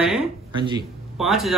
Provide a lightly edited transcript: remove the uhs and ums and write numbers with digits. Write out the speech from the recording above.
हाँ जी। 5000।